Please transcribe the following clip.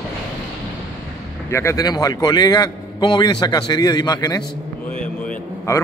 Y acá tenemos al colega. ¿Cómo viene esa cacería de imágenes? Muy bien, muy bien. A ver.